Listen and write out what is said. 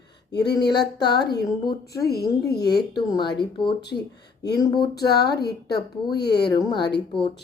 இருநிலத்தார் இன்புற்று இங்கு ஏத்தும் அடி போற்றி. இன்புற்றார் இட்ட பூ ஏறும் அடி போற்றி.